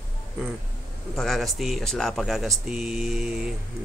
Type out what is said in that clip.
Pagagas ti, kasla pagagas ti.